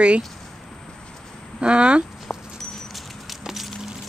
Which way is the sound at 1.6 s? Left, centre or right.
Centre.